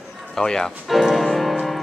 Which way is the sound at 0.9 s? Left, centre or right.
Centre.